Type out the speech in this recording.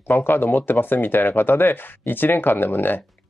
般カード持ってませんみたいな方で、1年間でもね、